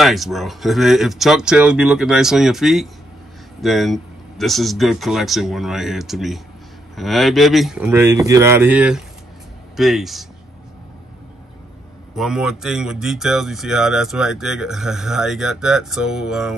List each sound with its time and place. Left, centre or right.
0.0 s speech: centre
12.2 s speech: centre